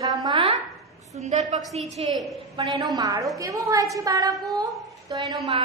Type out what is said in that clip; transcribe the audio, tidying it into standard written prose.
આમાં સુંદર પક્ષી છે, પણ એનો માળો કેવો હોય છે બાળકો? તો એનો